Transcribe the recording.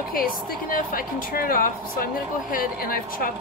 Okay, it's thick enough I can turn it off, so I'm going to go ahead and I've chopped